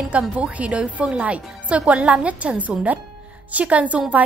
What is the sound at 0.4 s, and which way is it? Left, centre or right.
A woman's voice, right.